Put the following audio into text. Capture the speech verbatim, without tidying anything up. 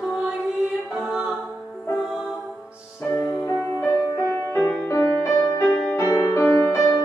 ぎ話。